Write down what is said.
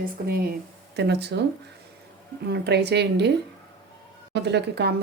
వేసుకుని తినొచ్చు. ట్రై చేయండి. ముద్దలోకి.